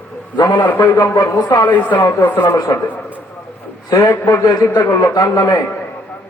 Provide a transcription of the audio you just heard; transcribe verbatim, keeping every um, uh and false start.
জমানার পয়গম্বর মুসা আলাইহিস সালামের সাথে। সে এক পর্যায়ে চিন্তা করলো, তার নামে।